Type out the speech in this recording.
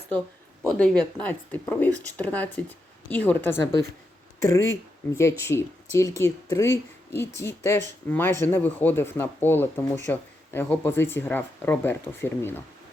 По 19 провів 14 ігор та забив 3 м'ячі. Тільки 3, і ті теж майже не виходив на поле, тому що на його позиції грав Роберто Фірміно.